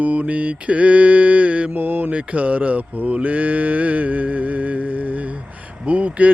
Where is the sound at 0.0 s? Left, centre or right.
Right.